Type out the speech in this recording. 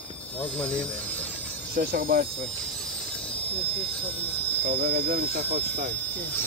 מה הזמנים? 6:14. אתה עובר את זה ונשאר לך עוד 2. כן.